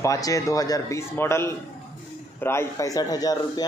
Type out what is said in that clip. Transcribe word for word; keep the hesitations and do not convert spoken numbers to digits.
Apache दो हज़ार बीस मॉडल, प्राइस पैंसठ हज़ार रुपया।